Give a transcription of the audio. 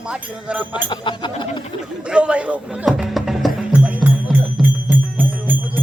மாட்டிக்கிறேன், மாட்டிக்கிறேன். ஐயோ, வயிறு உப்புது, வயிறு உப்புது, வயிறு உப்புது.